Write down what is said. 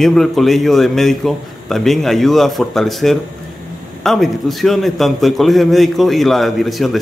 Miembro del Colegio de Médicos también ayuda a fortalecer ambas instituciones, tanto el Colegio de Médicos y la Dirección de